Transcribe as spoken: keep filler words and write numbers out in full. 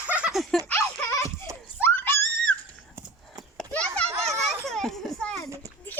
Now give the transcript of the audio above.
Sıra sende, ben söyledim. Say hadi.